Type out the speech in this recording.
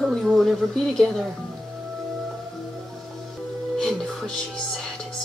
But we won't ever be together. And if what she said is